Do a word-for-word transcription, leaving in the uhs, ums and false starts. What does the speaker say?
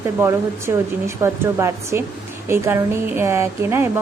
বড় হচ্ছে, ও জিনিসপত্র বাড়ছে, এই কারণেই কেনা। এবং।